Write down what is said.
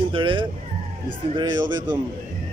Të re, një stinë të re jo vetëm.